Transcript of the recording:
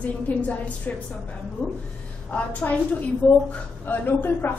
Tensile strips of bamboo, trying to evoke local craft.